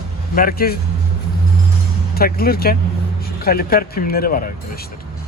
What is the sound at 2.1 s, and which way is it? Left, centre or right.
Speech, left.